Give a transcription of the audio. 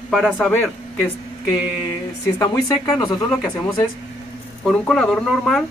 Para saber que si está muy seca, nosotros lo que hacemos es con un colador normal.